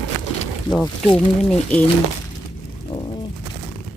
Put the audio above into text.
ดอกจูมอยู่นี่เอง โอ้ย